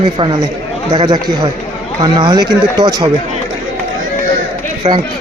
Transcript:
সেমিফাইনালে দেখা যাক কী হয়, আর না হলে কিন্তু টচ হবে। ফ্র্যাঙ্ক।